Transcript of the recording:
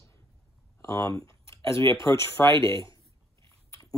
As we approach Friday,